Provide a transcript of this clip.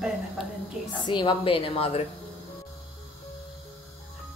Bene, Valentina? Sì, va bene, madre.